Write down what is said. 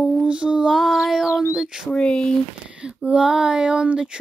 Lie on the tree, lie on the tree.